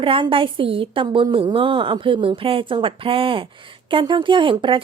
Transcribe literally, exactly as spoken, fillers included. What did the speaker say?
ร้านบายศรี ตำบลเหมืองหม้อ อำเภอเมืองแพร่ จังหวัดแพร่ การท่องเที่ยวแห่งประ